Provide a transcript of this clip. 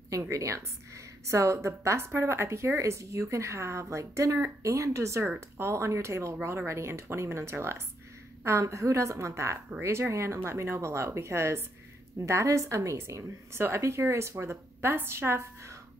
Ingredients. So the best part about Epicure is you can have like dinner and dessert all on your table raw to ready in 20 minutes or less. Who doesn't want that? Raise your hand and let me know below, because that is amazing. So Epicure is for the best chef.